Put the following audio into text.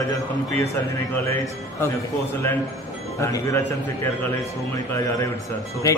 From PS Anjaneya College, Okay. Land, and Veeracham Chettiar College, so many college arrived, sir. So Great.